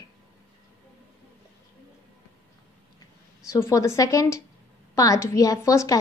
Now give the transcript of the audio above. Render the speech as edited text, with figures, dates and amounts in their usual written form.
So for the second part, we have first